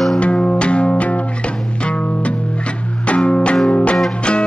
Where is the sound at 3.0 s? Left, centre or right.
Left.